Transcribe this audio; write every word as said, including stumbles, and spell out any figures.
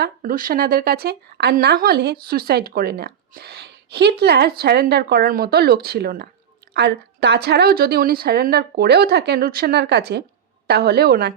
রুশ সেনাদের কাছে, আর না হলে সুইসাইড করে নেওয়া। হিটলার স্যারেন্ডার করার মতো লোক ছিল না। আর তাছাড়াও যদি উনি স্যারেন্ডার করেও থাকেন রুশ সেনার কাছে, তাহলে ওনাকে।